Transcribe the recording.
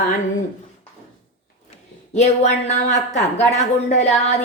യൗവണ്ണമക്കങ്കണകുണ്ടലാദി.